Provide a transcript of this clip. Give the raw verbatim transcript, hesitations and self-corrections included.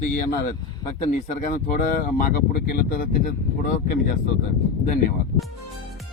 येणारच. फक्त निसर्गानं थोडं मागं पुढं केलं तर त्याच्यात थोडं कमी जास्त होतं. धन्यवाद.